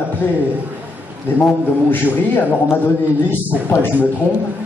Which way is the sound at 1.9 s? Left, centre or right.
Left.